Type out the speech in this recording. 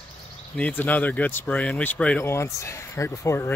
Needs another good spray, and we sprayed it once right before it rained.